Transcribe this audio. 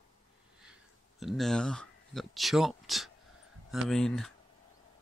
But now, got chopped, having.